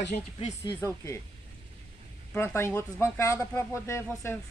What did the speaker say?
A gente precisa o quê? Plantar em outras bancadas para poder você.